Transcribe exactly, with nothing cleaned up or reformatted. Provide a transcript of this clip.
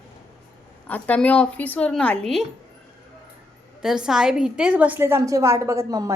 आता मी ऑफिसवरून आली तर साहेब इथेच बसलेत आमचे वाट बघत मम्मा.